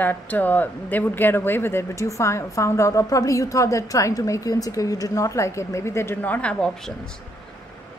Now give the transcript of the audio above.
That they would get away with it, but you found out, or probably you thought they're trying to make you insecure. You did not like it. Maybe they did not have options.